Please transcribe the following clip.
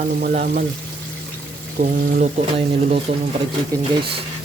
Malaman kung luto na yung niluluto ng fried chicken, guys?